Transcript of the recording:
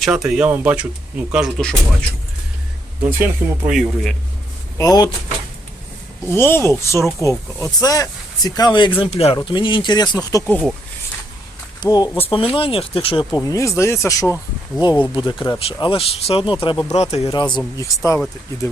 Я вам бачу, ну, кажу то, що бачу. Донфенг йому проігрує. А от Ловол 40, оце цікавий екземпляр. От мені інтересно, хто кого. По воспоминаннях тих, що я пам'ятаю, мені здається, що Ловол буде крепше. Але ж все одно треба брати і разом їх ставити і дивитися.